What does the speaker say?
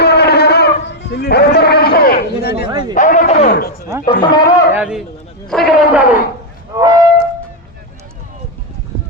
గారు ఇద్దరు కలిసి బహుమతులు ఇస్తున్నారు, స్వీకరించాలి.